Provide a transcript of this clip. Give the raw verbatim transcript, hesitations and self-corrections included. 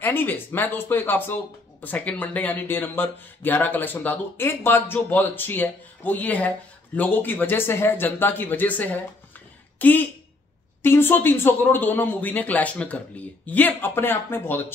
Anyways, मैं दोस्तों एक आपसे सेकंड मंडे यानी डे नंबर ग्यारह कलेक्शन बता दूं। एक बात जो बहुत अच्छी है वो ये है, लोगों की वजह से है, जनता की वजह से है कि तीन सौ तीन सौ करोड़ दोनों मूवी ने क्लैश में कर लिए। ये अपने आप में बहुत अच्छी।